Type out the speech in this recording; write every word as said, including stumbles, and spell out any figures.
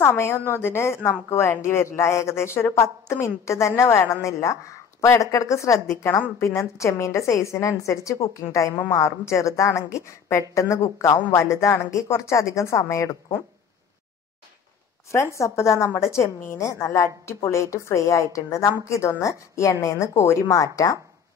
സമയമൊന്നും ഇതിന് നമുക്ക് വേണ്ടി വരില്ല. ഏകദേശം ഒരു പത്ത് മിനിറ്റ് തന്നെ വേണമെന്നില്ല. അപ്പോൾ ഇടയ്ക്കിടയ്ക്ക് ശ്രദ്ധിക്കണം. പിന്നെ ചെമ്മീന്റെ സൈസിനനുസരിച്ച് കുക്കിംഗ് ടൈം മാറും. ചെറുതാണെങ്കിൽ പെട്ടെന്ന് കുക്കാവും, വലുതാണെങ്കിൽ കുറച്ചധികം സമയമെടുക്കും. ഫ്രണ്ട്സ്, അപ്പോൾ ഇതാ നമ്മുടെ ചെമ്മീൻ നല്ല അടിപൊളിയായിട്ട് ഫ്രൈ ആയിട്ടുണ്ട്. നമുക്കിതൊന്ന് എണ്ണയിൽ നിന്ന് കോരി മാറ്റാം.